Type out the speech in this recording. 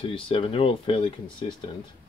27. They're all fairly consistent.